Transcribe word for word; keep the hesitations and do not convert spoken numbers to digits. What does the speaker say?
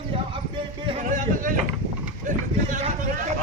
આ બે બે.